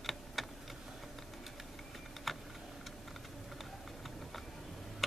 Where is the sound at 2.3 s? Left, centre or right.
Centre.